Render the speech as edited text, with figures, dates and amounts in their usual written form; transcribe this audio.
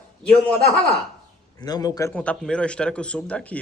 E eu não andava lá. Não, mas eu quero contar primeiro a história que eu soube daqui.